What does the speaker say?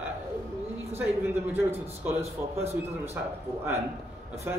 You could say even the majority of the scholars, for a person who doesn't recite the Quran, a